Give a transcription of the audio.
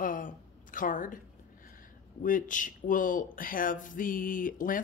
card, which will have the